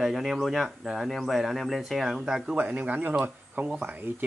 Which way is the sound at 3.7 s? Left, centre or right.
Centre.